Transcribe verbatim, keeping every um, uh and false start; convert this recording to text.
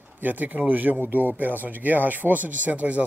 E a tecnologia mudou a operação de guerra, as forças de centralização.